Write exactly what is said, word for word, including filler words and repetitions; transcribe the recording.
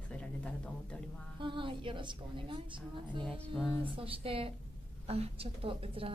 添えられたらと思っております。はい、よろしくお願いします。お願いします。そして、あ、ちょっと映ら